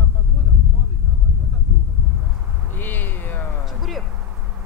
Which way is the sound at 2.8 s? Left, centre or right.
Left.